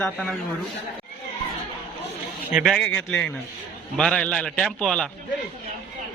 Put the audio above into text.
जाताना बी भरू. हे बॅगे घेतले आहे ना, भरायला लागला टेम्पोवाला.